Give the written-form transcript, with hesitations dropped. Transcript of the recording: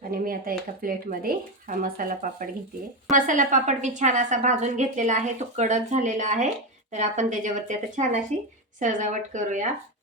आणि मी आता एका प्लेटमध्ये हा मसाला पापड घेते. मसाला पापड मी छान असा भाजून घेतलेला आहे, तो कडक झालेला आहे. तर आपण त्याच्यावरती आता छान अशी सजावट करूया.